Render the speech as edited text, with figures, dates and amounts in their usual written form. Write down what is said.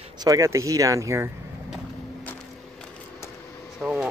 So I got the heat on here, so it won't